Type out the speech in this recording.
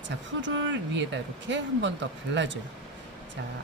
자, 풀을 위에다 이렇게 한 번 더 발라줘요. 자,